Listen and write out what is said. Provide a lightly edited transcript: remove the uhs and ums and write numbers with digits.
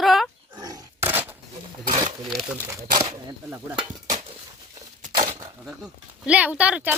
લે ઉતારો ચાલો.